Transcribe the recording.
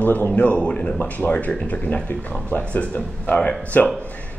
Little node in a much larger interconnected complex system. All right, so.